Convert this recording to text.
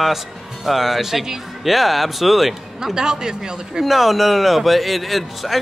I see. Veggies. Yeah, absolutely. Not the healthiest meal of the trip. No, no, no, no. But it's